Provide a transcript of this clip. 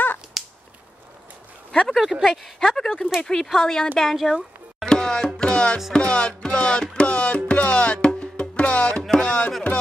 Helper Girl can play. Helper Girl can play Pretty Polly on the banjo. Blood, blood, blood, blood, blood, blood, blood, blood.